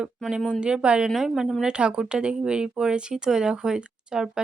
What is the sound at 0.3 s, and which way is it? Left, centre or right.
Speech, centre.